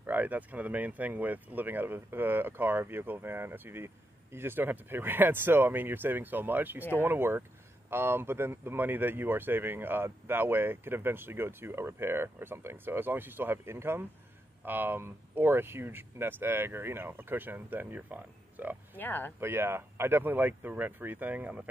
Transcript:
Right? That's kind of the main thing with living out of a car, a vehicle, van, SUV. You just don't have to pay rent. So, I mean, you're saving so much. You still want to work. But then the money that you are saving that way could eventually go to a repair or something. So as long as you still have income or a huge nest egg or, you know, a cushion, then you're fine. So yeah. But yeah, I definitely like the rent-free thing. I'm a